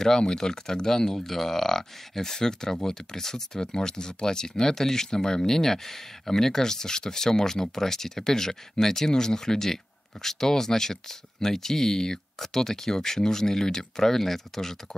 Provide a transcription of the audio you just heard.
И только тогда, ну да, эффект работы присутствует, можно заплатить. Но это лично мое мнение. Мне кажется, что все можно упростить. Опять же, найти нужных людей. Что значит найти и кто такие вообще нужные люди? Правильно, это тоже такой